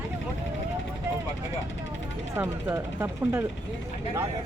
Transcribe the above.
తప్పుండదు.